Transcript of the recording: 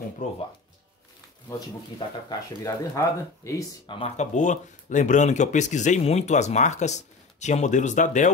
Comprovar. O notebook está com a caixa virada errada. Acer, a marca boa. Lembrando que eu pesquisei muito as marcas. Tinha modelos da Dell.